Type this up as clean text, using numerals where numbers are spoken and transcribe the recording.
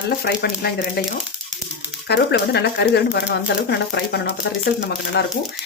நல்லா ஃப்ரை பண்ணிக்கலாம். இந்த ரெண்டையும் கருவேப்பிலை வந்து நல்லா கருகருன்னு வரணும், அந்த அளவுக்கு நல்லா ஃப்ரை பண்ணணும். அப்போ தான் ரிசல்ட் நமக்கு நல்லாயிருக்கும்.